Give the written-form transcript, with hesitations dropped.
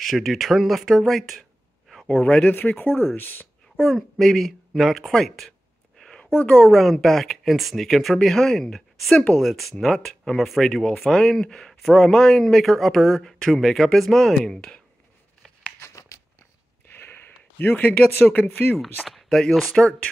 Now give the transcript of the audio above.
Should you turn left or right? Or right and three quarters? Or maybe not quite? Or go around back and sneak in from behind? Simple it's not, I'm afraid you will find, for a mind maker-upper to make up his mind. You can get so confused that you'll start